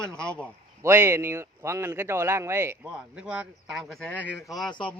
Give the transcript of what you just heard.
เขาบ่ โอ้ย นี่ของอันเขาเจ้าล้างไว้ บ่ นึกว่าตามกระแสเห็นเขาว่าซ่อม